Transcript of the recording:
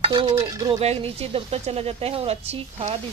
तो grow bag नीचे दबता चला जाता है और अच्छी खाद।